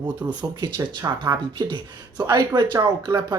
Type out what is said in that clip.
ဖို့သူတို့ဆုံးဖြတ်ချက်ချထားပြီးဖြစ်တယ်။ဆိုအဲ့အတွက်ကြောင့် club။